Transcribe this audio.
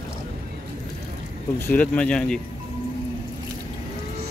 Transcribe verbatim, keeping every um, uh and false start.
खूबसूरत मझां जी।